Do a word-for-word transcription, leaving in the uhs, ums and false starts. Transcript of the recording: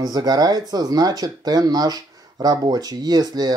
Загорается, значит, тен наш рабочий. Если